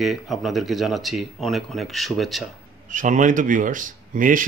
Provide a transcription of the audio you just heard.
আপনাদেরকে জানাচ্ছি অনেক অনেক শুভেচ্ছা। সম্মানিত ভিউয়ার্স, মেয়ে।